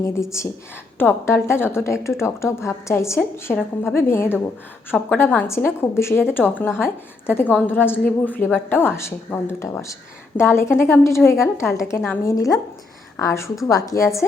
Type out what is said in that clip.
দিচ্ছি। টক ডালটা যতটা একটু টক টক ভাব চাইছেন সেরকমভাবে ভেঙে দেবো। সবকটা ভাঙছি না, খুব বেশি যাতে টক না হয়, তাতে গন্ধরাজ লেবুর ফ্লেভারটাও আসে, গন্ধটাও আসে। ডাল এখানে কমপ্লিট হয়ে গেল, ডালটাকে নামিয়ে নিলাম। আর শুধু বাকি আছে।